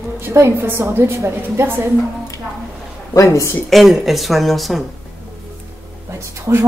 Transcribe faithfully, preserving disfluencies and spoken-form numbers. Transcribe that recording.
Je sais pas, une fois sur deux, tu vas avec une personne. Ouais, mais si elles, elles sont amies ensemble. Bah, tu te rejoins.